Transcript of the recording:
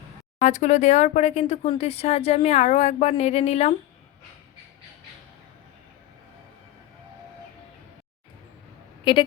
মাছগুলো দেওয়ার পরে কিন্তু খুন্তির সাহায্যে আমি আরও একবার নেড়ে নিলাম। এটা।